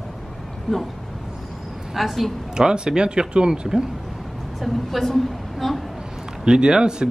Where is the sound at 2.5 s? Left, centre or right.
Right.